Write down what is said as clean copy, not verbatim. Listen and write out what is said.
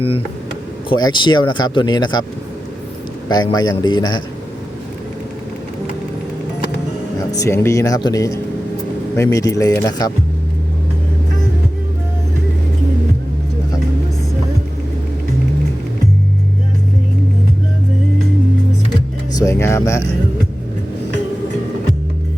Coaxial นะครับตัวนี้นะครับ แปลงมาอย่างดีนะฮะ นะครับเสียงดีนะครับตัวนี้ ไม่มี delay นะครับ นะครับ สวยงามนะฮะ